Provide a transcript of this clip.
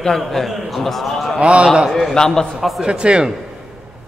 네, 안 봤어. 아, 나 안 봤어. 최채흥.